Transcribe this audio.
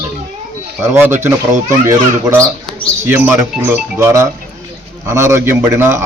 జరిగింది. తర్వాత వచ్చిన ప్రభుత్వం ఏ రోజు కూడా సీఎంఆర్ఎఫ్ ద్వారా అనారోగ్యం పడినా